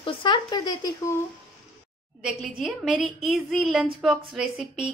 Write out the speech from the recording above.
तो सर्व कर देती हूँ। देख लीजिए मेरी easy lunch box recipe.